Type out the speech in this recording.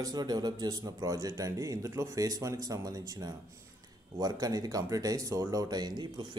లో డెవలప్ చేస్తున్న ప్రాజెక్ట్ అండి. ఇందులో ఫేజ్ 1కి సంబంధించిన వర్క్ అనేది కంప్లీట్ అయ్యి సోల్డ్ అవుట్ అయింది. ఇప్పుడు.